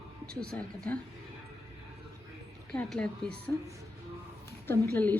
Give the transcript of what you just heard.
చూసారు కదా, catalogue piece మొత్తం ఇట్లా.